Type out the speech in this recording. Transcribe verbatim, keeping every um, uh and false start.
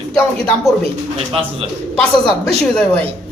কেমন কি দাম পড়বে? ভাই পাঁচ হাজার। পাঁচ হাজার বেশি হয়ে যাবে ভাই।